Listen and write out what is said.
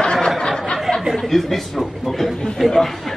His bistro, okay?